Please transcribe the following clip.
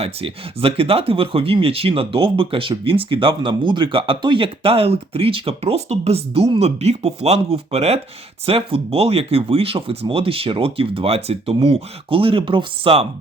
Закидати верхові м'ячі на Довбика, щоб він скидав на Мудрика, а той, як та електричка, просто бездумно біг по флангу вперед. Це футбол, який вийшов із моди ще років 20 тому, коли Ребров сам.